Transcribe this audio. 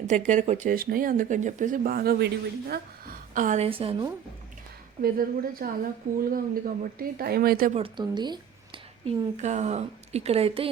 దగ్గరకు వచ్చేసినాయి. అందుకని చెప్పేసి బాగా విడివిడిగా ఆరేసాను. వెదర్ కూడా చాలా కూల్గా ఉంది కాబట్టి టైం అయితే పడుతుంది. ఇంకా ఇక్కడైతే.